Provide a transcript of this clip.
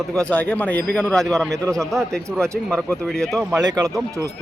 సాగే మన ఎమ్మిగనూరు ఆదివారం ఎద్దుల సంత. Thanks for watching. మరొక కొత్త వీడియోతో మళ్ళీ కలుద్దాం. చూస్తూ.